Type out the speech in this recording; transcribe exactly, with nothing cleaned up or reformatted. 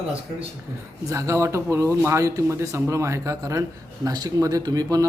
राजकारण शिकू नये. जागा वाटप महायुतीमध्ये संभ्रम आहे का? कारण नाशिकमध्ये तुम्ही पण.